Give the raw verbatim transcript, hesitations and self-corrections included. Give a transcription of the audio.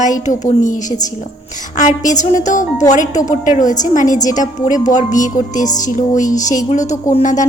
টোপর নিয়ে এসেছিল। আর পেছনে তো বরের টোপরটা রয়েছে, মানে যেটা পরে বর বিয়ে করতে এসেছিলো, ওই সেইগুলো তো কন্যাদান।